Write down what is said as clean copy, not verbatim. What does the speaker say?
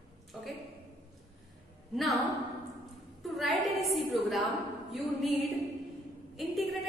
Okay. Now, to write any C program, you need integrated.